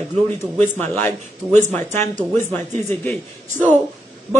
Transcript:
Glory, to waste my life, to waste my time, to waste my things again. So. But.